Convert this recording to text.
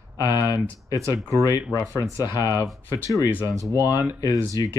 And it's a great reference to have for two reasons. One is you